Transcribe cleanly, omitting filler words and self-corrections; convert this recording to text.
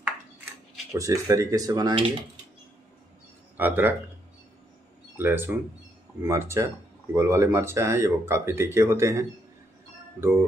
कुछ इस तरीके से बनाएंगे। अदरक, लहसुन, मर्चा, गोल वाले मर्चा हैं ये, वो काफ़ी तीखे होते हैं। 2